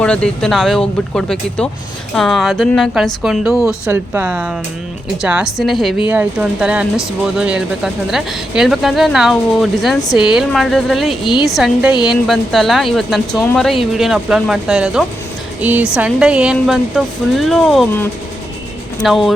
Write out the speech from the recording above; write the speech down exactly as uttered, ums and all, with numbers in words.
ಕೊಡೋದಿತ್ತು, ನಾವೇ ಹೋಗ್ಬಿಟ್ಟು ಕೊಡಬೇಕಿತ್ತು. ಅದನ್ನು ಕಳಿಸ್ಕೊಂಡು ಸ್ವಲ್ಪ ಜಾಸ್ತಿನೇ ಹೆವಿ ಆಯಿತು ಅಂತಲೇ ಅನ್ನಿಸ್ಬೋದು. ಹೇಳ್ಬೇಕಂತಂದರೆ ಹೇಳ್ಬೇಕಂದ್ರೆ ನಾವು ಡಿಸೈನ್ ಸೇಲ್ ಮಾಡಿರೋದ್ರಲ್ಲಿ ಈ ಸಂಡೇ ಏನು ಬಂತಲ್ಲ, ಇವತ್ತು ನಾನು ಸೋಮವಾರ ಈ ವಿಡಿಯೋನ ಅಪ್ಲೋಡ್ ಮಾಡ್ತಾ ಇರೋದು. ಈ ಸಂಡೇ ಏನು ಬಂತು ಫುಲ್ಲು ನಾವು.